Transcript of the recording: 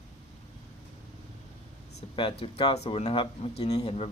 18.90 นะครับ เมื่อกี้นี้เห็น